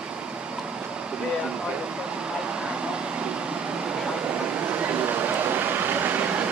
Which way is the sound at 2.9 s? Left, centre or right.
Right.